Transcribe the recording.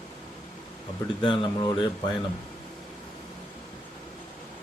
அப்படித்தான் நம்மளுடைய பயணம்.